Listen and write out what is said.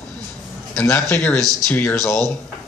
And that figure is 2 years old.